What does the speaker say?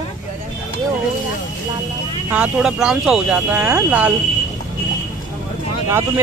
हाँ थोड़ा ब्राउन सा हो जाता है लाल। हाँ तो।